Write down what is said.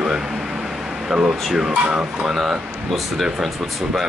Got a little chew in my mouth, why not? What's the difference? What's